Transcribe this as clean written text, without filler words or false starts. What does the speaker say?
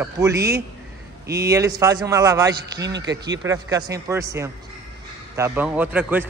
Polir e eles fazem uma lavagem química aqui pra ficar 100%. Tá bom? Outra coisa que